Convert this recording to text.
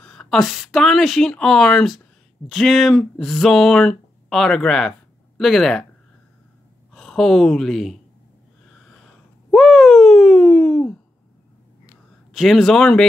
Astonishing Arms Jim Zorn autograph. Look at that. Holy. Woo! Jim Zorn, baby.